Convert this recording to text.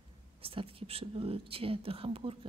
Statki przybyły gdzie? Do Hamburga.